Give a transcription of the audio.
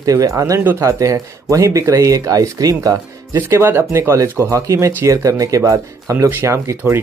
हुए आनंद उठाते हैं वहीं बिक रही एक आइसक्रीम का। जिसके बाद अपने कॉलेज को हॉकी में चीयर करने के बाद हम लोग शाम की थोड़ी।